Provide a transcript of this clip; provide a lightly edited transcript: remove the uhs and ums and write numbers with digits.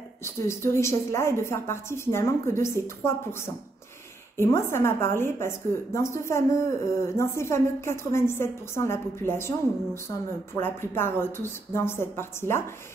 cette richesse-là et de faire partie finalement que de ces 3%. Et moi, ça m'a parlé parce que dans ces fameux 97% de la population, où nous sommes pour la plupart tous dans cette partie-là,